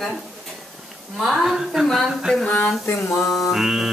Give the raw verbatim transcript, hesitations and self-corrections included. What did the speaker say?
Манты, манты, манты, манты.